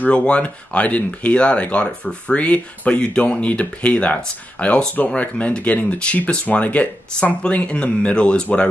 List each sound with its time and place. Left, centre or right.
0.0 s speech: centre